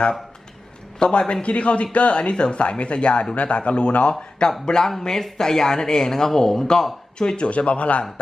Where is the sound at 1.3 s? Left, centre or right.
Left.